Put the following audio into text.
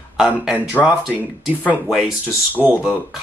And drafting different ways to score the